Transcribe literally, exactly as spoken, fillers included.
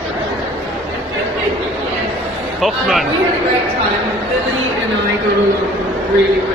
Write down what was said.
Hoffman. Um, we had a great time. Lily and I got along really well.